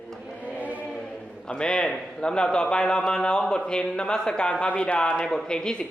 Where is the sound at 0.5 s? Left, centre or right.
Right.